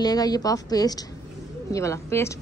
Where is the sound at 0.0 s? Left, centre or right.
Centre.